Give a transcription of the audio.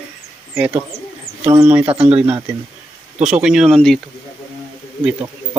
Eto. Ito lang naman yung tatanggalin natin. Tusukin nyo na lang dito. Dito.